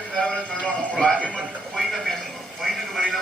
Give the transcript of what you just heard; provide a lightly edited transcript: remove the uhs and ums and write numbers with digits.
சொல்லணும். ஒரு ஆர்குமெண்ட் பாயிண்ட பேசுங்க. பாயிண்ட்டுக்கு வெளியில.